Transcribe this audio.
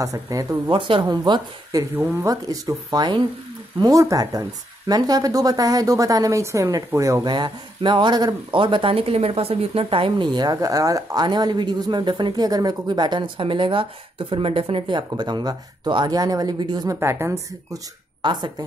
सकते हैं। तो what's your homework? Your homework is to find more patterns. मैंने तो यहाँ पे दो बताया है, दो बताने में ही 6 मिनट पूरे हो गए हैं। मैं और अगर और बताने के लिए मेरे पास अभी इतना टाइम नहीं है। अगर आने वाली वीडियोस में डेफिनेटली अगर मेरे को कोई पैटर्न अच्छा मिलेगा तो फिर मैं डेफिनेटली आपको बताऊंगा। तो आगे आने वाली वीडियोस में पैटर्न्स कुछ आ सकते हैं।